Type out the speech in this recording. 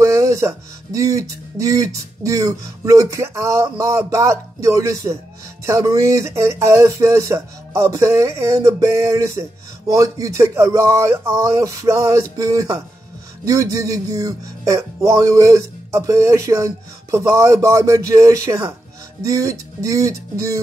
Do, do, do, look out my back door, listen. Tambourines and elephants are playing in the band, listen. Won't you take a ride on a flying spoon? Huh? Do, do, do, do, and one with a position provided by magician. Huh? Do, do, do.